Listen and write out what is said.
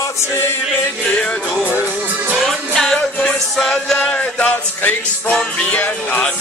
Was ich mit dir du? Und ein bissele, das kriegst von mir.